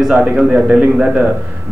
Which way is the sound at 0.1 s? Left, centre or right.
Centre.